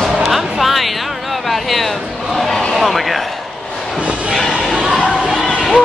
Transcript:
I'm fine. I don't know about him. Oh my God.